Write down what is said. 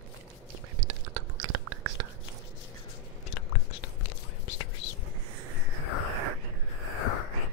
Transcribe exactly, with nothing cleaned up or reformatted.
Maybe next time we'll get them next time. Get them next time, little hamsters.